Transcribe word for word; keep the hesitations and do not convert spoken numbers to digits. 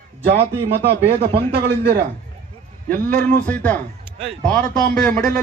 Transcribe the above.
ಜಾತಿ, ಮತ, ಭೇದ, ಪಂಥಗಳಿಲ್ದಿರ ಎಲ್ಲರನ್ನೂ ಸಹಿತ ಭಾರತಾಂಬೆಯ ಮಡಿಲಲ್ಲಿ.